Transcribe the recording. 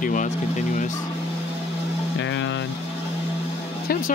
watts continuous. And temps